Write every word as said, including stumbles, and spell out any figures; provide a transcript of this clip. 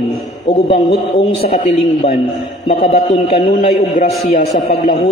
Ug ubang hut-ong sa katilingban, makabaton kanunay og grasya sa paglahut.